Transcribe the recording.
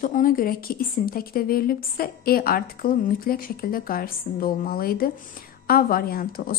Ona görə ki, isim təkdə verilibdirsə, e artiklı mütləq şəkildə qarşısında olmalı idi. A variantı. O.